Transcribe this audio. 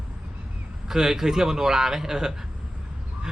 เคยเที่ยวมโนราไหมเออ